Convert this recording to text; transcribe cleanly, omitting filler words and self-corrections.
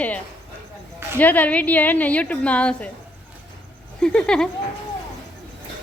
જો તાર વિડીયો એને યુટ્યુબમાં આવશે.